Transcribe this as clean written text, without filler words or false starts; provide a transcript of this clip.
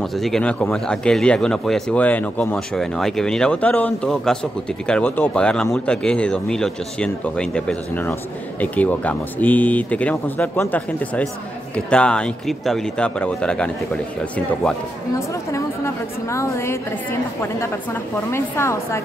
Así que no es como aquel día que uno podía decir, bueno, ¿cómo llueve? No, hay que venir a votar o en todo caso justificar el voto o pagar la multa, que es de 2.820 pesos si no nos equivocamos. Y te queremos consultar cuánta gente sabés que está inscripta, habilitada para votar acá en este colegio, al 104. Nosotros tenemos un aproximado de 340 personas por mesa, o sea.